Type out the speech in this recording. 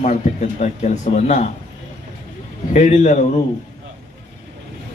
ಮಾಡ್ತಕ್ಕಂಥ ಕೆಲಸವನ್ನು ಹೇಳಿಲ್ಲರವರು.